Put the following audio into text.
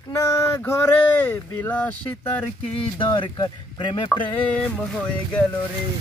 না ঘরে বিলাসিতার কি দরকার, প্রেমে প্রেম হয়ে গেল রে।